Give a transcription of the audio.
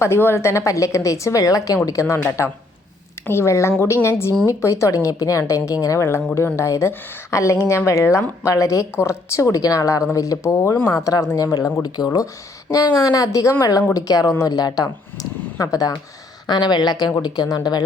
പതിവ് പോലെ തന്നെ പല്ലൊക്കെ തേച്ച് വെള്ളമൊക്കെ കുടിക്കുന്നുണ്ട് കേട്ടോ. ഈ വെള്ളം കൂടി ഞാൻ ജിമ്മിൽ പോയി തുടങ്ങിയ പിന്നെയാണ് കേട്ടോ എനിക്കിങ്ങനെ വെള്ളം കൂടി ഉണ്ടായത്. അല്ലെങ്കിൽ ഞാൻ വെള്ളം വളരെ കുറച്ച് കുടിക്കുന്ന ആളായിരുന്നു. വല്ലപ്പോഴും മാത്രമായിരുന്നു ഞാൻ വെള്ളം കുടിക്കുകയുള്ളൂ. ഞാൻ അങ്ങനെ അധികം വെള്ളം കുടിക്കാറൊന്നുമില്ല കേട്ടോ. അപ്പോൾ ദാ അങ്ങനെ വെള്ളമൊക്കെ കുടിക്കുന്നുണ്ട്.